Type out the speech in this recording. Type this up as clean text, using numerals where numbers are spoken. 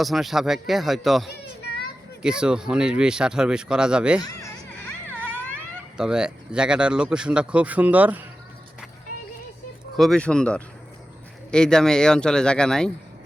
আলোচনার সাপেক্ষে হয়তো কিছু 19-20 18-20 করা যাবে। তবে জায়গাটার লোকেশনটা খুব সুন্দর, খুবই সুন্দর। এই দামে এই অঞ্চলে জায়গা নাই।